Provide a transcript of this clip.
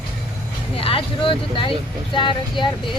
અને આજ રોજ તારીખ 4/11.